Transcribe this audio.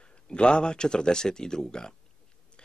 Glava 42.